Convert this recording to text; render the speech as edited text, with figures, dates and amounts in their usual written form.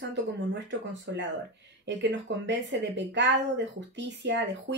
Santo como nuestro consolador, el que nos convence de pecado, de justicia, de juicio.